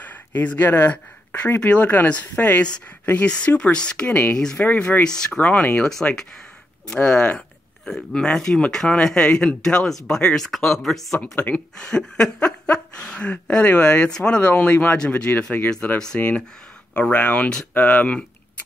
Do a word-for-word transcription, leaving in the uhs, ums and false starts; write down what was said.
He's got a creepy look on his face, but he's super skinny. He's very, very scrawny. He looks like uh, Matthew McConaughey in Dallas Buyers Club or something. Anyway, it's one of the only Majin Vegeta figures that I've seen around. Um,